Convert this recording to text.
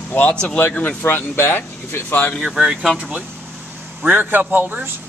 Lots of legroom in front and back. You can fit five in here very comfortably. Rear cup holders.